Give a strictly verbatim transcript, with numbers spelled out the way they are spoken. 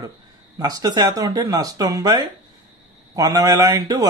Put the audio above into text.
నష్ట శాతం అంటే నష్టం బై కొన్న వెల ఇంటూ.